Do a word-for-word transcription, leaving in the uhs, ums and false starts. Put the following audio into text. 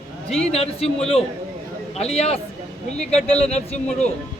G Narasimhulu alias ఉల్లిగడ్డల Narasimhudu.